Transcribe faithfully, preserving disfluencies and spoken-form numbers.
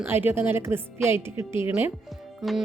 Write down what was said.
അരിയൊക്കെ നല്ല ക്രിസ്പി ആയിട്ട് കിട്ടിയിരിക്കണ്.